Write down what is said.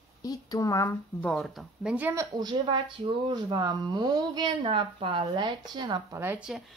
I tu mam bordo. Będziemy używać, już Wam mówię, na palecie.